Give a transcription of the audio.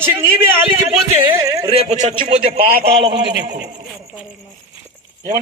నీవే అలిగిపోతే రేపు చచ్చిపోతే పాతాళం ఉంది నీకు.